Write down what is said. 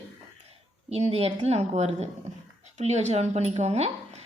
இந்த இடத்துல நமக்கு வருது. புள்ளி வச்சு ரவுண்ட் பண்ணிக்கோங்க.